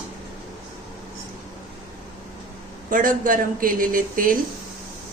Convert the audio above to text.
कडक गरम केलेले तेल.